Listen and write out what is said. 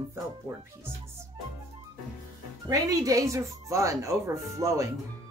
Felt board pieces. Rainy days are fun, overflowing.